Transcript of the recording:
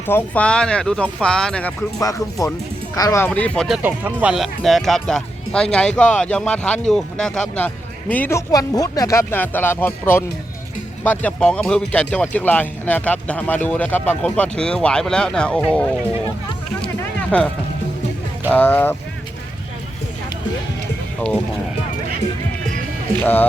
ท้องฟ้าเนี่ยดูท้องฟ้านะครับครึ้มฟ้าครึ้มฝนคาดว่าวันนี้ฝนจะตกทั้งวันแหละนะครับนะถ้ายังไงก็ยังมาทันอยู่นะครับนะมีทุกวันพุธนะครับนะตลาดผ่อนปรน บ้านจำปองอำเภอวิแก่นจังหวัดเชียงรายนะครับนะมาดูนะครับ บางคนก็ถือหวายไปแล้วนะโอ้โห ครับ โอ้โห ครับ